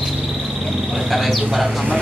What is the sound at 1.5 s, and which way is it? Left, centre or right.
Speech, centre.